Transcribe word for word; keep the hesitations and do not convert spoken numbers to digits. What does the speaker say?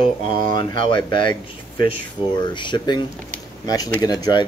On how I bag fish for shipping. I'm actually gonna drive.